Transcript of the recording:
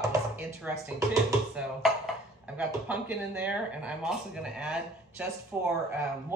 Was interesting too. So I've got the pumpkin in there, and I'm also going to add, just for